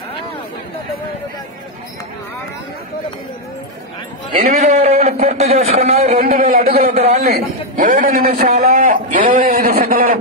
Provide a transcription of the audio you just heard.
ఎనిమిదవ రౌండ్ పూర్తి చేసుకున్నారు. 2000 అడుగుల దూరాన్ని 7 నిమిషాల 25 సెకండ్ల.